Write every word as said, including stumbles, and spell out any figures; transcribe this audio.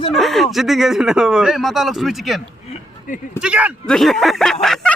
Cheating कैसे নহ'ব? এই মাতা লক্ষ্মী chicken chicken.